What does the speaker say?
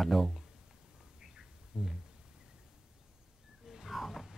Ladau.